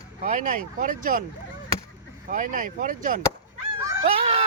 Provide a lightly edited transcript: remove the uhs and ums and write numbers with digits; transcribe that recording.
হয় নাই, পরের জন। হয় নাই, পরের জন।